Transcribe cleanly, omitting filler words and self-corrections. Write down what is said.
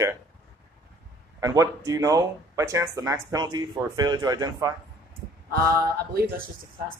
Okay. And what do you know, by chance, the max penalty for failure to identify? I believe that's just a class.